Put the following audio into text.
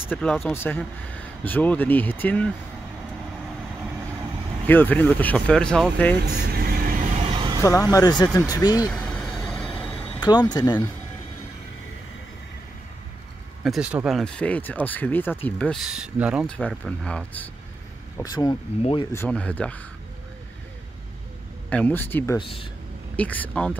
Laat ons zeggen. Zo, de 19. Heel vriendelijke chauffeurs altijd. Voilà, maar er zitten twee klanten in. Het is toch wel een feit, als je weet dat die bus naar Antwerpen gaat, op zo'n mooie zonnige dag, en moest die bus x aantal